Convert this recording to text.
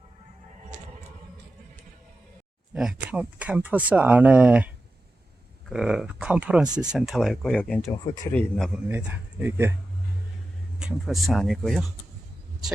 예, 캠퍼스 안에 그 conference center가 있고 여기는 좀 호텔이 있나 봅니다. 이게 캠퍼스 아니고요.